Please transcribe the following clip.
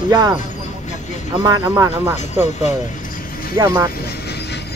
Ya. Amat amat amat betul betul. Ya amat.